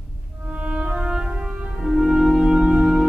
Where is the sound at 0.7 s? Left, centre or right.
Right.